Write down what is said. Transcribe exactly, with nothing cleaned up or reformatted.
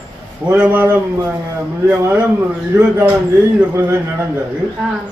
போன மாதம், அஹ், முந்தைய மாதம் இருபத்தாறாம் தேதி இந்த பிரச்சனை நடந்தது. ஆ.